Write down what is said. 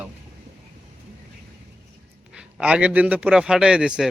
আগের দিন তো পুরো ফাটাই দিছে।